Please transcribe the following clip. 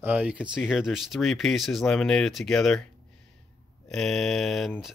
You can see here there's three pieces laminated together, and